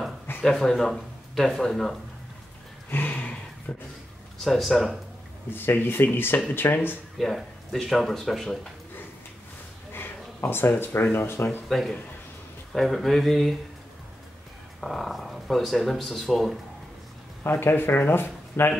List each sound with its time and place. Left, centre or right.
0.4 s speech: centre
2.9 s a sound: left
3.7 s a sound: left
4.4 s speech: centre
5.5 s speech: left
7.2 s speech: centre
9.9 s speech: left
11.7 s speech: centre
14.8 s speech: centre
17.4 s speech: left